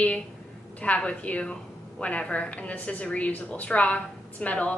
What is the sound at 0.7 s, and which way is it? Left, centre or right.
A woman's voice, left.